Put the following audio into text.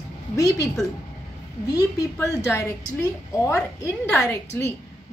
We people directly or indirectly.